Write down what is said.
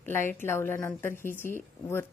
Light लावल्यानंतर ही जी वर.